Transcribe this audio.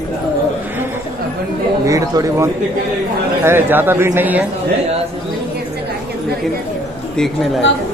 भीड़ थोड़ी बहुत है, ज़्यादा भीड़ नहीं है, लेकिन देखने लायक है।